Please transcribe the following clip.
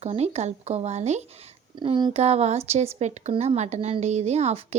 కలుపుకోవాలి. ఇంకా వాష్ చేసి పెట్టుకున్న మటన్ అండి ఇది. హాఫ్.